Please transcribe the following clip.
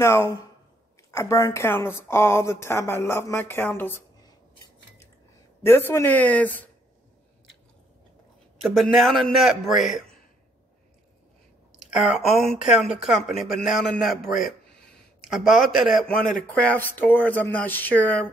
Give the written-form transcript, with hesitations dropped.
Know, I burn candles all the time. I love my candles. This one is the Banana Nutbread. Our own candle company, Banana Nut Bread. I bought that at one of the craft stores. I'm not sure.